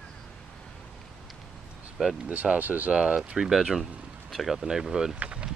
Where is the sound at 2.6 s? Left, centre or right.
Right.